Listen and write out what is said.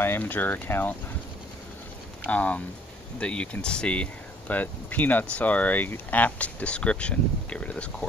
My Imgur account that you can see, but peanuts are a apt description. Get rid of this cord.